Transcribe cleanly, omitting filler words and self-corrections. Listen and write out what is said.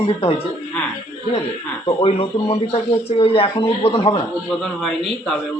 মন্দিরটা হয়েছে, হ্যাঁ। ঠিক আছে? হ্যাঁ। তো ওই নতুন মন্দিরটা কি হচ্ছে ওই এখন উদ্বোধন হবে না? উদ্বোধন হয়নি, তবে।